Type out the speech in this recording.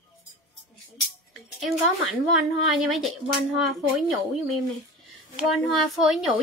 Em có mảnh voan hoa nha mấy chị, voan hoa phối nhũ giùm em nè. Voan hoa phối nhũ.